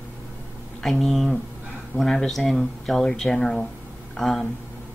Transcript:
I mean, when I was in Dollar General,